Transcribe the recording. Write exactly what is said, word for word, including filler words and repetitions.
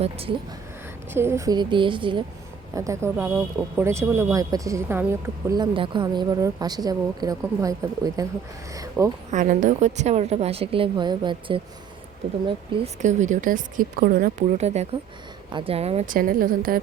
পাচ্ছিলো, সেই জন্য ফিরিয়ে দিয়ে এসেছিলো। আর দেখো বাবা ও পড়েছে বলে ভয় পাচ্ছে, সেই জন্য আমি একটু পড়লাম। দেখো আমি এবার ওর পাশে যাবো, ও কীরকম ভয় পাবে। ওই দেখো ও আনন্দও করছে, আবার ওটা পাশে গেলে ভয়ও পাচ্ছে। তো তোমরা প্লিজ কেউ ভিডিওটা স্কিপ করো না, পুরোটা দেখো। আর যারা আমার চ্যানেল নতুন তারা।